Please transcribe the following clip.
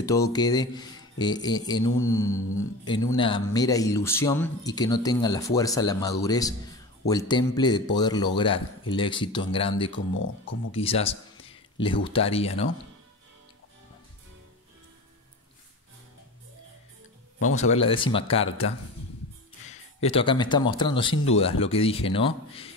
Todo quede en una mera ilusión y que no tengan la fuerza, la madurez o el temple de poder lograr el éxito en grande como quizás les gustaría, ¿no? Vamos a ver la décima carta. Esto acá me está mostrando sin dudas lo que dije, ¿no?